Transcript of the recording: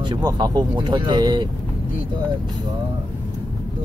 Chỉ mua khảo hùng một thôi chị. Đi tôi.